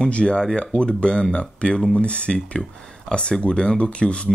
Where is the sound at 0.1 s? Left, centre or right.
Left.